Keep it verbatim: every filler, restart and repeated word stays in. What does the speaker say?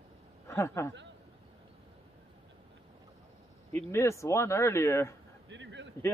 He missed one earlier. Did he really? Yeah.